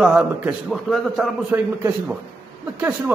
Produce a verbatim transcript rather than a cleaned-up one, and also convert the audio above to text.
ما كاش الوقت، وهذا تربص ما كاش الوقت، ما كاش الوقت.